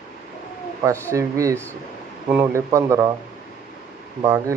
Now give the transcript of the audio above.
520 गुणिले 15 भागिले.